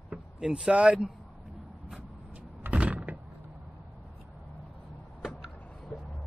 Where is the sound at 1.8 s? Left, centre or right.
Centre.